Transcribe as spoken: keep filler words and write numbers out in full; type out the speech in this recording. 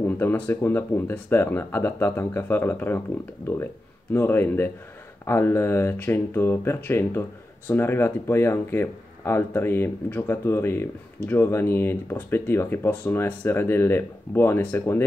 Punta, una seconda punta esterna adattata anche a fare la prima punta, dove non rende al cento per cento. Sono arrivati poi anche altri giocatori giovani di prospettiva che possono essere delle buone seconde.